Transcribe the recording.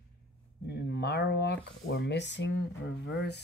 Marowak, we're missing reverse.